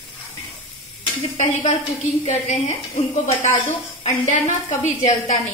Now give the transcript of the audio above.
जो पहली बार कुकिंग कर रहे हैं उनको बता दूं, अंडा ना कभी जलता नहीं।